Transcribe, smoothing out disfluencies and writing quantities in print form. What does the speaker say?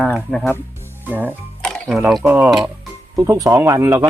นะครับนะ เราก็ทุกๆ2 วันเราก็